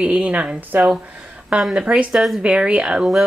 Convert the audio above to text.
$89. So the price does vary a little.